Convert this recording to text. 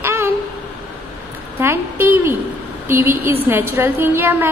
N. Then TV. TV is natural thing या?